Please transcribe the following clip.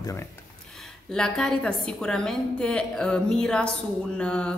Ovviamente. La Caritas sicuramente mira su un